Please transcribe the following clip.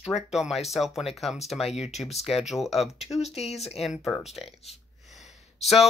Strict on myself when it comes to my YouTube schedule of Tuesdays and Thursdays. So